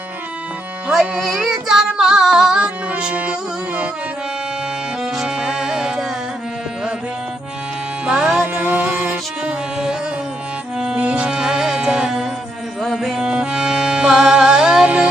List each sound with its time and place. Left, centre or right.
1.2 s female singing: centre
2.6 s music: right
5.1 s music: centre
8.0 s music: centre
8.5 s music: right
9.0 s music: right
11.3 s music: centre